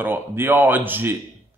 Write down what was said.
Di oggi.